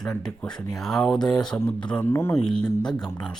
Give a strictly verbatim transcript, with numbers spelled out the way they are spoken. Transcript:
Atlantic ocean ಯಾವುದೇ ಸಮುದ್ರನೂ ಇಲ್ಲಿಂದ ಗಮನ.